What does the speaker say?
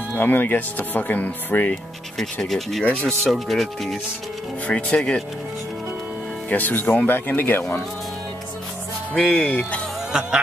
I'm gonna guess it's a fucking free ticket. You guys are so good at these. Free ticket. Guess who's going back in to get one? Me.